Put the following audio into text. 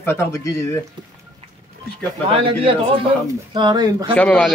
تاخد الجدي ده. مفيش كفه تاخد الجدي ده يا أستاذ محمد. شهرين. كام يا معلم؟